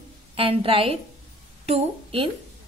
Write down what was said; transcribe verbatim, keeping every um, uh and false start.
and write two in.